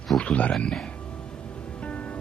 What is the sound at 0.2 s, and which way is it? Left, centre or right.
Speech, left.